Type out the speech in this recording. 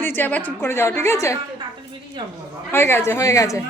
দিচ্ছি, আবার চুপ করে যাও, ঠিক আছে? হয়ে গেছে, হয়ে গেছে।